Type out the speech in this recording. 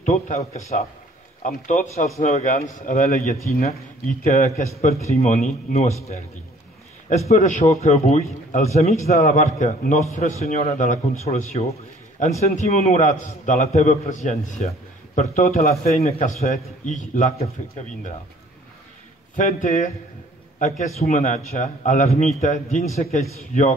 Tot el que sap, amb tots els navegants a vela llatina i que aquest patrimoni no es perdi. És per això que avui els amics de la barca Nostra Senyora de la Consolació ens sentim honorats de la teva presència, per tota la feina que has fet i la que vindrà. Fent aquest homenatge a l'ermita dins aquest lloc.